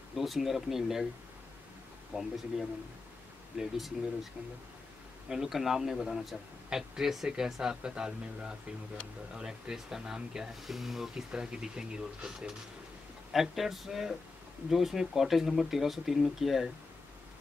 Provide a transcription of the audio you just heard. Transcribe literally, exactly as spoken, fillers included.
दो सिंगर अपने इंडिया के, बॉम्बे से लिया मैंने, लेडीज सिंगर है उसके अंदर। मैं उन लोग का नाम नहीं बताना चाहता। एक्ट्रेस से कैसा आपका तालमेल रहा फिल्म के अंदर और एक्ट्रेस का नाम क्या है, फिल्म में वो किस तरह की दिखेंगी रोल करते हुए? एक्टर्स जो इसमें कॉटेज नंबर तेरह सौ तीन में किया है।